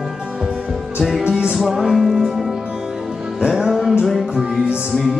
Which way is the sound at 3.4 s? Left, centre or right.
Centre.